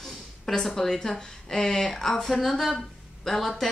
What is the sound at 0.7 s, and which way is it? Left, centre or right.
A woman's voice, centre.